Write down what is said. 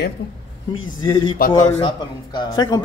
Misericórdia. Pra calçar, pra não ficar... Será que é um